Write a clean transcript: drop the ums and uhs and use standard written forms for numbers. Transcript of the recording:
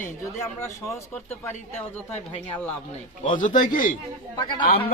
যদি আমরা সহজ করতে পারি তা অযথায় ভেঙে আর লাভ নেই। অযথাই কি? পাকাটা। আমরা।